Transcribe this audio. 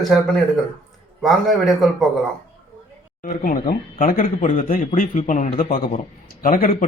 Share பண்ணி எடுங்கள். வாங்க, வீடியோக்குள் போகலாம். அனைவருக்கும் வணக்கம். கணக்கெடுப்பு படிவத்தை எப்படி ஃபில் பண்ணணுன்றதை பார்க்க போகிறோம். கணக்கெடுப்பு.